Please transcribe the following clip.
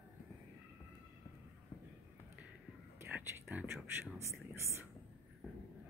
Gerçekten çok şanslıyız.